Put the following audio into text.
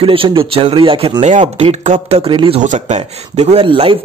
जो चल रही है, आखिर नया अपडेट कब तक रिलीज हो सकता है। देखो यार, लाइव।